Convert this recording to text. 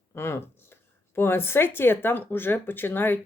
Пуансетія там уже починають.